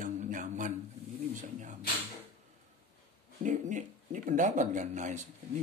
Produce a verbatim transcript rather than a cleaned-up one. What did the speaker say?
Yang nyaman, ini bisa nyaman. Ini ini ini pendapat kan, nice. Ini.